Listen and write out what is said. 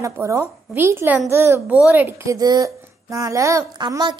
பண்ண போகிறோம். வீட்டில் வந்து போர் அடிக்குதுனால அம்மா.